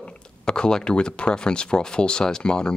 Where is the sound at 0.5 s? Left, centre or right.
Centre.